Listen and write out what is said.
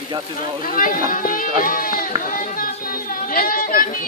Bierzesz Kamil!